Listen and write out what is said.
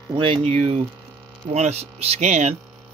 When you want to scan,